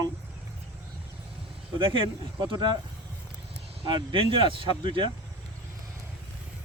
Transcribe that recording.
তো দেখেন কতটা ডেঞ্জারাস সাপ দুইটা।